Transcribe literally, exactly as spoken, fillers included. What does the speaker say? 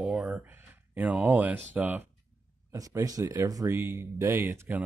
Or, you know, all that stuff. That's basically every day it's gonna.